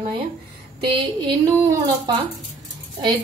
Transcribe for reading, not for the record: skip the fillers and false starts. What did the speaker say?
آ۔ تے ایہنوں ہن آپاں۔